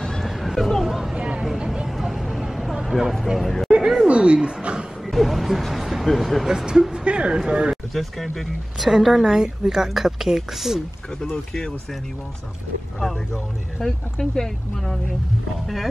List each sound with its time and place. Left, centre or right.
0.0 s a sound: centre
1.2 s vehicle: centre
1.6 s a sound: centre
4.1 s speech: centre
5.1 s speech: centre
6.5 s speech: centre
7.7 s speech: centre
13.0 s speech: centre